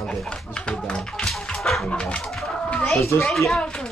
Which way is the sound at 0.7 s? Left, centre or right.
Centre.